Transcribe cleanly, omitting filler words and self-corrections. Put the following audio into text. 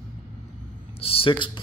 6.